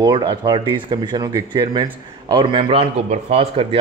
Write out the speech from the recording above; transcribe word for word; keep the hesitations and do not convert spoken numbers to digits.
Board, authorities, कमीशनों के chairman और मेम्बरान को बर्खास्त कर दिया।